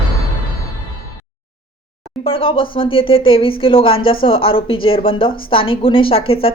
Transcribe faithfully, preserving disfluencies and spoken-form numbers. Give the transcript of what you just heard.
पिंपळगाव बसवंत येथे तेवीस किलो गांजासह आरोपी जेरबंद. स्थानिक गुन्हे शाखेचा.